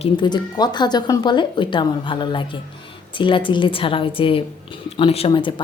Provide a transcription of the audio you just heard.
কিন্তু ওই যে কথা যখন বলে ওইটা আমার ভালো লাগে, চিল্লাচিল্লি ছাড়া। ওই যে অনেক সময় যে।